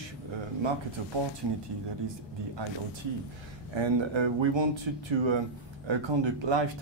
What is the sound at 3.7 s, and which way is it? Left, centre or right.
Speech, right.